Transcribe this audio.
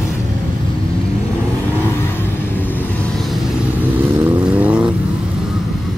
(no speech)